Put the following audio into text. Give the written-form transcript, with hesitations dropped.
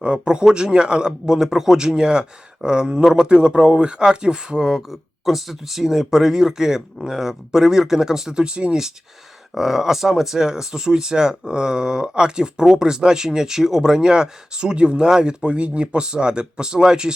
Проходження або непроходження нормативно-правових актів конституційної перевірки, перевірки на конституційність, а саме це стосується актів про призначення чи обрання суддів на відповідні посади, посилаючись.